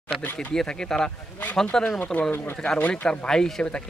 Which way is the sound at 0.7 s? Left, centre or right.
Centre.